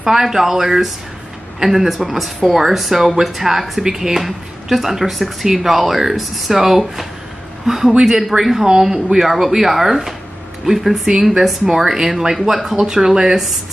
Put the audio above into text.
$5, and then this one was $4. So with tax, it became just under $16. So we did bring home We Are What We Are. We've been seeing this more in like WhatCulture lists.